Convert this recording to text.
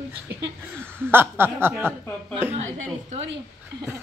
Gracias, papá. Vamos a hacer historia.